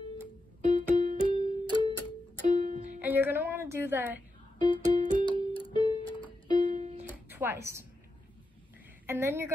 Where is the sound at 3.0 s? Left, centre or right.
Centre.